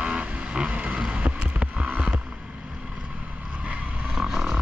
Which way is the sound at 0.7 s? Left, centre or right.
Right.